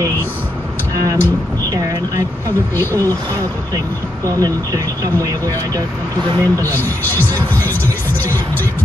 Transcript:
Sharon, I probably all the horrible things have gone into somewhere where I don't want to remember them. She's deep.